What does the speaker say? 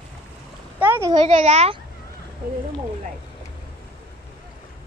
爹哋佢哋咧？佢哋都冇嚟。